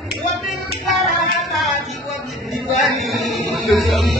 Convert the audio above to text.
وبالكرامات وبالديوان.